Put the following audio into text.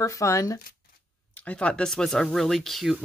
Fun. I thought this was a really cute